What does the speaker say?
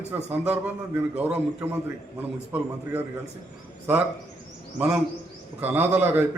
సందర్భంలో నేను గౌరవ ముఖ్యమంత్రి మన మున్సిపల్ మంత్రి గారిని కలిసి, సార్ మనం ఒక అనాథలాగా అయిపోయి.